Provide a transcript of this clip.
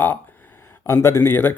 అందరినీ.